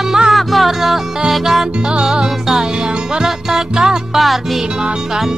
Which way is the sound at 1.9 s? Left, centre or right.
Centre.